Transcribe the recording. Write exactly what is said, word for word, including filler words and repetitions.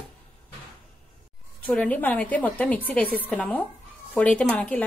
చూడండి, మనమైతే మొత్తం మిక్సీ వేసేసుకున్నాము. పొడి అయితే మనకి ఇలా.